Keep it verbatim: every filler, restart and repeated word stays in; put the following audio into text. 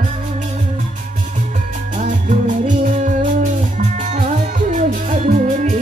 Aduh riweuh, aduh aduh.